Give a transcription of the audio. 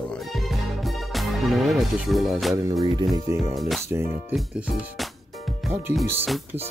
You know what? I just realized I didn't read anything on this thing. I think this is, how do you soak this?